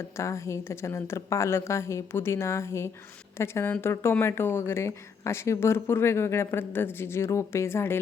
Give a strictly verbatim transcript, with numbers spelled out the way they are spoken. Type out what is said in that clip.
आहे, त्याच्यानंतर पालक आहे, पुदिना आहे, त्याच्यानंतर टोमॅटो वगैरे अशी भरपूर वेगवेगळ्या पद्धतीची जी रोपे, झाडे.